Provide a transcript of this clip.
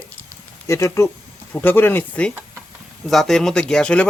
এটা একটু ফুটা করে নিচ্ছি, যাতে এর মধ্যে গ্যাস হলে।